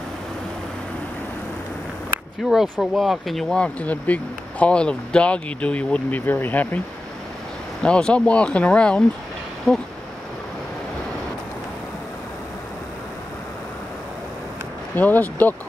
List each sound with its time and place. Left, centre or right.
2.4 s speech: centre
3.5 s speech: centre
7.8 s speech: centre
15.0 s speech: left